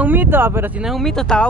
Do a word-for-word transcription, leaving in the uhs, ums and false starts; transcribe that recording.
Un mito, pero si no es un mito, estaba.